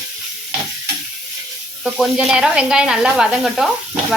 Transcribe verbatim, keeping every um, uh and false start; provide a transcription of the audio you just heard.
இப்போ கொஞ்ச நேரம் வெங்காயம் நல்லா வதங்கட்டும்.